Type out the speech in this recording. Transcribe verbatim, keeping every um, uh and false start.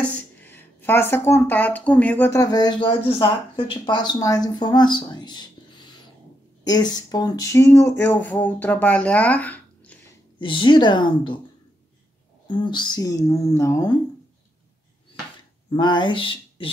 Faça contato comigo através do WhatsApp que eu te passo mais informações. Esse pontinho eu vou trabalhar girando. Um sim, um não, mas